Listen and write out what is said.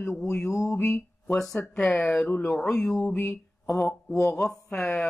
الغيوب وستار العيوب وغفار.